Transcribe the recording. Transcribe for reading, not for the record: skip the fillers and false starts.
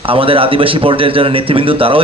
আমাদের আদিবাসী পর্যায়ের যারা নেতৃবৃন্দ তারাও।